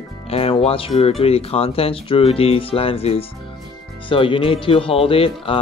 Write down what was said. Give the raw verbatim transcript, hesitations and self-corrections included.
And watch your three D content through these lenses. So you need to hold it. Uh,